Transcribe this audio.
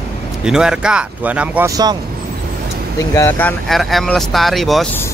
Hino RK 260 tinggalkan RM Lestari, bos.